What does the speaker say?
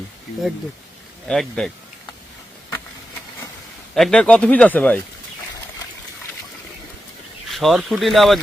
এক ডেক। এক ডেক। এক ডেক কত পিস আছে ভাই? সরপুঁটি না আবার।